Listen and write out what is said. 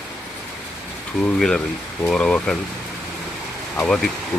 Two வீலரில் போகிறவர்கள் அவதிக்குள்.